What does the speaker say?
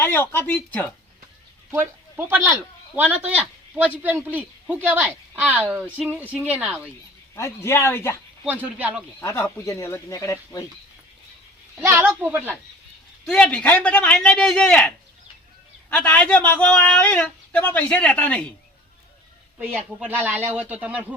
તારી ઓકાત ઈ જ છે. પોપટલાલ, વાના તો યાર 5 રૂપિયાની પેલી શું કહેવાય, આ સિંગે ના આવે યાર. આ જે આવે જા. 500 રૂપિયા આલો કે. આ તો હપુ છે ને અલગ નીકળે વહી. એટલે આલો પોપટલાલ. તું યાર ભિખારી બેટા માઈન ના બેસી જાય યાર. આ તારે જે માગવા વાળા આવે ને તેમાં પૈસા રહેતા નહીં. પછી યાર પોપટલાલ, આલ્યા હોય તો તમારે શું?